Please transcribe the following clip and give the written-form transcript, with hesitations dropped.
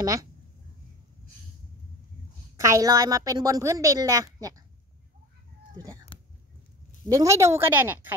ไหม ไข่ลอยมาเป็นบนพื้นดินเลยเนี่ย ดูนะ ดึงให้ดูก็ได้เนี่ยไข่